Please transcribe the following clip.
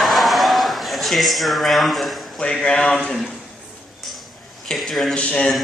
I chased her around the playground and kicked her in the shin.